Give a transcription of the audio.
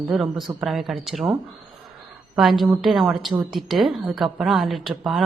வந்து ரொம்ப சூப்பராகவே கிடச்சிரும். இப்போ 5 முட்டையை நான் உடச்சி ஊற்றிட்டு அதுக்கப்புறம் 1/2 லிட்டர் பால்.